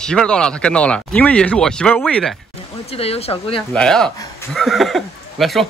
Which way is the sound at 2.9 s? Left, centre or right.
Centre.